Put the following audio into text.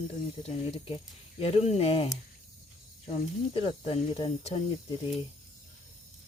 둥이들은 이렇게 여름내 좀 힘들었던 이런 전잎들이.